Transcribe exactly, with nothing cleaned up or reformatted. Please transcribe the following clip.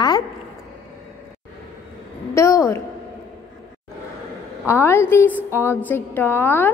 Door. All these objects are.